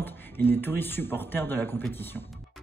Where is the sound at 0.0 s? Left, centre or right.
Centre.